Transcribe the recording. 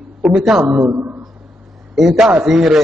Omi tá à ń mu, èyí tá à fi ń rẹ.